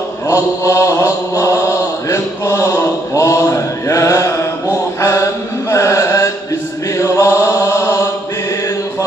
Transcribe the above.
الله الله اقرأ طه يا محمد باسم رب.